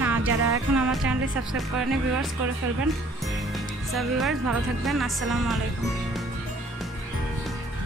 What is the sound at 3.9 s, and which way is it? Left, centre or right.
Speech, centre.